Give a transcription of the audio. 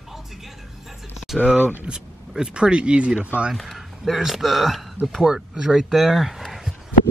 So it's pretty easy to find. There's the port is right there.